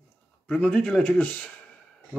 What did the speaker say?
Принудительно через